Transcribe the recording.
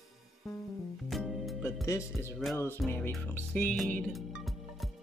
But this is rosemary from seed.